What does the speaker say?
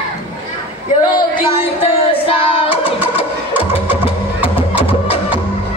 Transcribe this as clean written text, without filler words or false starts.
Yo, kita sahur.